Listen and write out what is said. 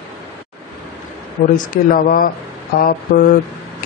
और इसके अलावा आप।